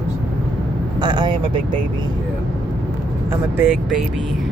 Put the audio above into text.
I am a big baby. Yeah. I'm a big baby.